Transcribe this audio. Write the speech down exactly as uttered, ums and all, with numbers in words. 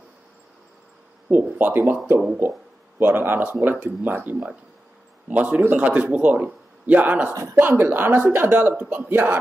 Oh, Fatimah tahu kok. Bareng Anas mulai dimaki-maki. Mas ini tentang hadis Bukhari. Ya Anas, panggil Anas itu dalam dipanggil. Ya.